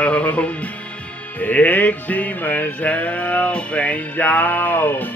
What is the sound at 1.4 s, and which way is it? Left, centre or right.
Music, left.